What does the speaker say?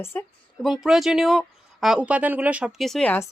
আছে এবং প্রয়োজনীয় উপাদানগুলো সব কিছুই আছে।